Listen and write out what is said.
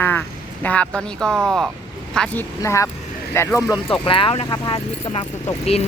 นะครับ ตอนนี้ก็พระอาทิตย์นะครับแดดร่มลมตกแล้วนะครับพระอาทิตย์กำลังจะตกดิน